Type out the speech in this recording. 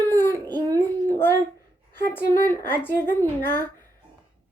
있는 걸 하지만 아직은 나.